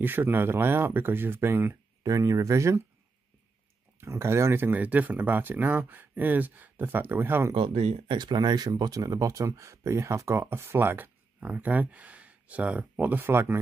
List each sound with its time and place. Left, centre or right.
0.0 s speech: right
2.0 s speech: right
4.0 s speech: right
8.1 s speech: right
11.3 s speech: centre